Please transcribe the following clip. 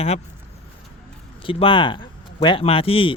นะครับ คิดว่าแวะมาที่